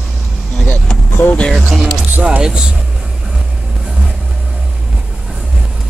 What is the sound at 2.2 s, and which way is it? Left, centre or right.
Speech, centre.